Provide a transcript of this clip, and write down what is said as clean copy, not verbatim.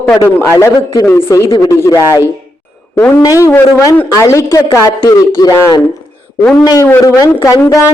படும் அளவுக்கு நீ செய்து விடுகிறாய். உன்னை ஒருவன் அழிக்க காத்திருக்கிறான். உன்னை ஒருவன்.